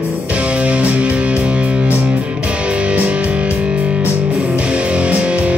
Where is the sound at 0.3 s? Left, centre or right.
Right.